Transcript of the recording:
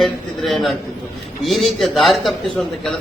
ಹೇಳ್ತಿದ್ರೆ ಏನಾಗ್ತಿತ್ತು? ಈ ರೀತಿಯ ದಾರಿ ತಪ್ಪಿಸುವಂತ ಕೆಲಸ.